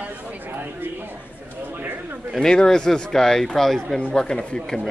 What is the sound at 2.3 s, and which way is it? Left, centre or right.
Speech, centre.